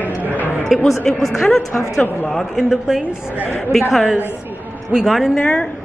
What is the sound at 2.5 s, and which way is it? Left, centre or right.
Speech, centre.